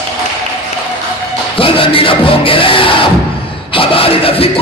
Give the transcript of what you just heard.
Kwanza ninapoongelea habari za.